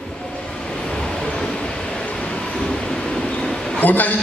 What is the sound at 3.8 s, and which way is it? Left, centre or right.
Speech, left.